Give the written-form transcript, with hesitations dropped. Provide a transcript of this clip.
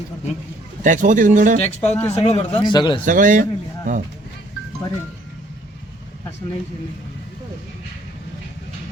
Tax होते तुमच्याकडे? Tax पावती सगळं भरता? सगळं. सगळे. हां. बरे, असं नाही की नाही.